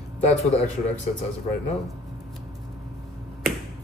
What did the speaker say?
That's where the extra deck sits as of right now.